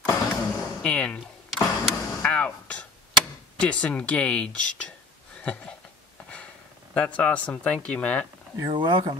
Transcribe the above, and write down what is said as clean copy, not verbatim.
In. Out. Disengaged. That's awesome. Thank you, Matt. You're welcome.